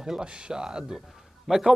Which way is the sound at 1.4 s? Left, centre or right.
Centre.